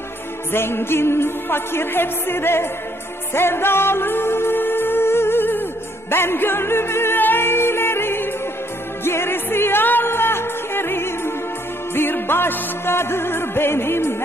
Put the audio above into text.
Zengin fakir hepsi de sevdalı. Ben gönlümü eylerim, gerisi Allah kerim. Bir başkadır benim.